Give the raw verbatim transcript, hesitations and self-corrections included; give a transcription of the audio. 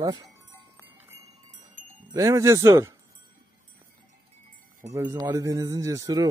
Değil mi Cesur? O da bizim Ali Deniz'in cesuru.